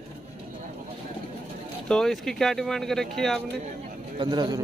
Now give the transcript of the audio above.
तो इसकी क्या डिमांड कर रखी है आपने? 1500।